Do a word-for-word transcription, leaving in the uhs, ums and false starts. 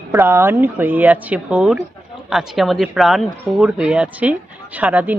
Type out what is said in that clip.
প্রাণ হয়ে আছে ভোর। আজকে আমাদের প্রাণ ভোর হয়ে আছে সারাদিন।